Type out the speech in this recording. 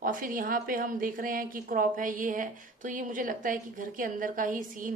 और फिर यहाँ पे हम देख रहे हैं कि क्रॉप है, ये है, तो ये मुझे लगता है कि घर के अंदर का ही सीन।